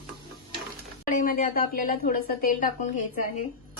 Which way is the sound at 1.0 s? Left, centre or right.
Left.